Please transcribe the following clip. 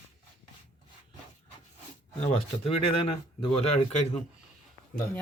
ഫസ്റ്റത്തെ വീഡിയോ തന്നെ ഇതുപോലെ അഴുക്കായിരുന്നു.